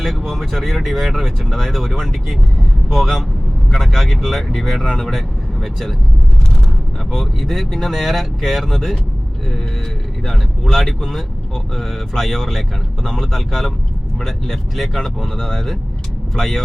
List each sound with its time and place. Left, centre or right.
0.3 s speech: centre
7.1 s speech: centre
10.2 s speech: centre